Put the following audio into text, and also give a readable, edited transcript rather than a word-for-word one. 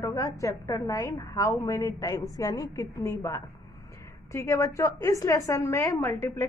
होगा chapter 9 how many times, यानी कितनी बार। ठीक है बच्चों, इस लेसन में मल्टीप्लिकेशन।